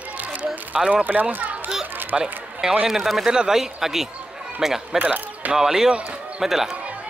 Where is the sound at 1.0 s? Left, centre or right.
Right.